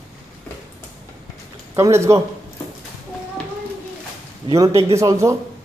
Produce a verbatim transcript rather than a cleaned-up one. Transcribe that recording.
Come, let's go. You want to take this also?